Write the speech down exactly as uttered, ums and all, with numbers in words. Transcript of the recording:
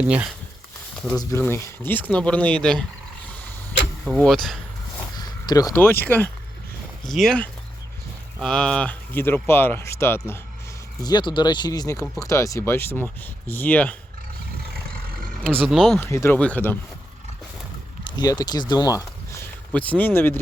Розбірний диск наборний йде. Вот. Трьохточка є, а гідропара штатна. Є тут, до речі, різні комплектації. Бачите, є з одним гідровиходом, є такі з двома. По ціні не.